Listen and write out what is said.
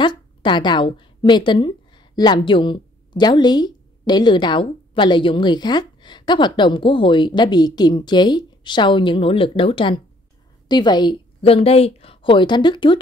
Tà đạo, mê tín, lạm dụng giáo lý để lừa đảo và lợi dụng người khác, các hoạt động của hội đã bị kiềm chế sau những nỗ lực đấu tranh. Tuy vậy, gần đây, Hội Thánh Đức Chúa.